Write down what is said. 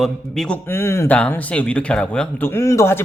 미국 당 씨 이렇게 하라고요? 또 응도 하지.